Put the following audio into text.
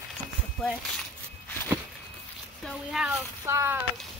To play. So we have 5.